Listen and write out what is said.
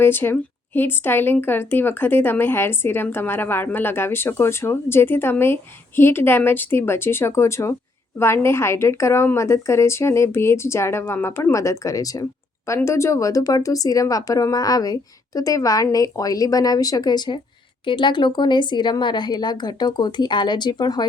છે. Heat styling કરતી વખતે તમે હેર સિરમ તમારા વાળમાં લગાવી શકો છો, જેથી તમે હીટ ડેમેજથી બચી શકો છો. વાળને હાઇડ્રેટ કરવામાં મદદ કરે છે અને ભેજ જાળવવામાં પણ મદદ કરે છે. પરંતુ જો વધુ પડતું સિરમ વાપરવામાં આવે તો તે વાળને ઓઇલી બનાવી શકે છે. કેટલાક લોકોને સિરમમાં રહેલા ઘટકોથી એલર્જી પણ હોઈ.